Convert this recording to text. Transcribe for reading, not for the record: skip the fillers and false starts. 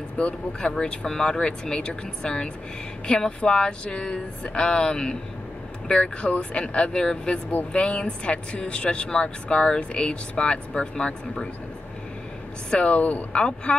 Buildable coverage from moderate to major concerns, camouflages, varicose and other visible veins, tattoos, stretch marks, scars, age spots, birthmarks, and bruises. So I'll